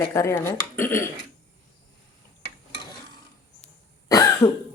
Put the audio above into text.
കറിയാണ്.